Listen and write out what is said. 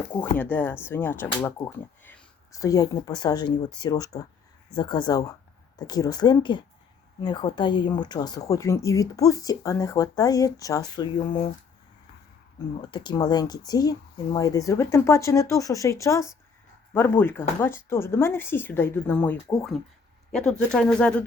Кухня, де свиняча була кухня. Стоять не посаджені, от Сірошка заказав такі рослинки. Не вистачає йому часу. Хоч він і в відпустці, а не вистачає часу йому. От такі маленькі ці, він має десь зробити. Тим паче не то, що ще й час. Барбулька, бачите, теж до мене всі сюди йдуть на мою кухню. Я тут, звичайно, ззаду.